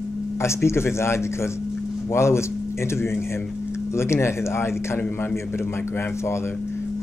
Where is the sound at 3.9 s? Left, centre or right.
Left.